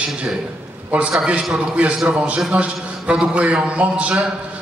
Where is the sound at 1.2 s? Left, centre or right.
Right.